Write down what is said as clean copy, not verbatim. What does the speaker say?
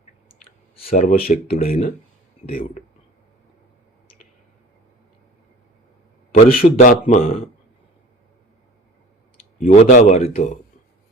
సర్వశక్తుడైన దేవుడు. పరిశుద్ధాత్మ యూదావారితో.